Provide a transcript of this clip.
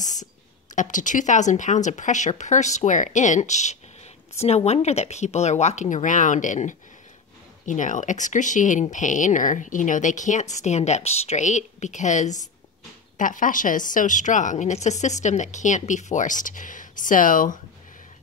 Up to 2,000 pounds of pressure per square inch. It's no wonder that people are walking around in, excruciating pain, or, they can't stand up straight because that fascia is so strong and it's a system that can't be forced. So